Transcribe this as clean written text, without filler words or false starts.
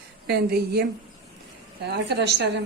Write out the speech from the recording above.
Ben de yiyeyim. Arkadaşlarım.